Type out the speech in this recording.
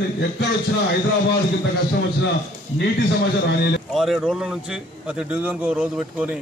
ఎక్కడొచ్చినా హైదరాబాద్ ఇంత కష్టం వచ్చినా నీటి సమస్య రాని. 6-7 రోజుల నుంచి ప్రతి డివిజన్కు రోజు పెట్టుకొని.